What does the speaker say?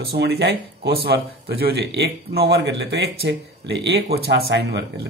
તો શું મળી જાય? કોસ વર્ગ. તો જોજે, એકનો વર્ગ એટલે તો એક છે, એટલે એક ઓછા સાઇન વર્ગ એટલે.